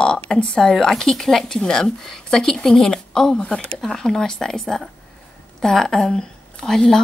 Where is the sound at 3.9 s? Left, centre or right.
Centre.